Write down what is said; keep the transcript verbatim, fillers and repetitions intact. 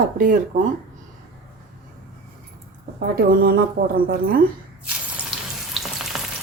அப்படியே இருக்கும். பாட்டி ஒன்று ஒன்றா போடுறேன் பாருங்கள்.